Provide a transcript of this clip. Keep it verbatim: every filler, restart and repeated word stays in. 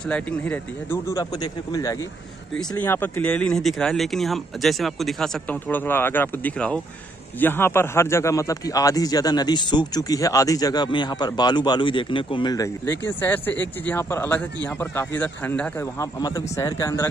Lighting नहीं रहती है, दूर दूर आपको देखने को मिल जाएगी, तो इसलिए यहाँ पर क्लियरली नहीं दिख रहा है। लेकिन यहाँ जैसे मैं आपको दिखा सकता हूँ थोड़ा थोड़ा, अगर आपको दिख रहा हो, यहाँ पर हर जगह मतलब कि आधी ज़्यादा नदी सूख चुकी है, आधी जगह में यहाँ पर बालू बालू ही देखने को मिल रही है। लेकिन शहर से एक चीज़ यहाँ पर अलग है कि यहाँ पर काफ़ी ज़्यादा ठंडा है। वहाँ मतलब कि शहर के अंदर।